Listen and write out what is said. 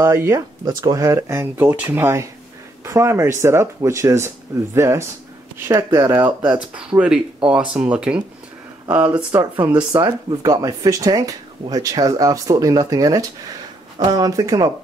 Yeah, let's go ahead and go to my primary setup, which is this. Check that out. That's pretty awesome looking. Let's start from this side. We've got my fish tank, which has absolutely nothing in it. I'm thinking about